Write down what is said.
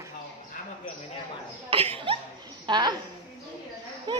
หามาเพื่อไม่แน่มัน ฮะ